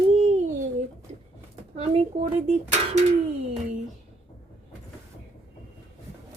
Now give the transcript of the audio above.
আমি করে দিচ্ছি।